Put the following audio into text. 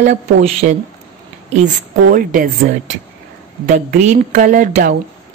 Portion is cold desert. The green color down.